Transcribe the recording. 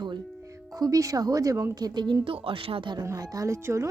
ঝোল। খুবই সহজ এবং খেতে কিন্তু অসাধারণ হয়। তাহলে চলুন।